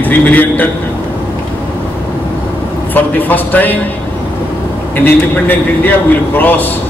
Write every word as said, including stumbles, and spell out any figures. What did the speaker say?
Three million ton. For the first time in independent India, we will cross.